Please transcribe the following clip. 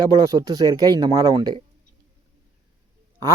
நிலபுல சொத்து சேர்க்கை இந்த மாதம் உண்டு.